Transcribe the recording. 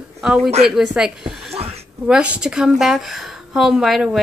All we did was like rush to come back home right away.